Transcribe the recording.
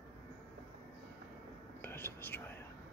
Birds of Australia.